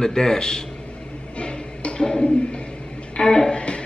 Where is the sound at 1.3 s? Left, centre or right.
Left.